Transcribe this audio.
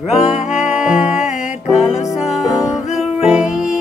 Bright colors of the rain.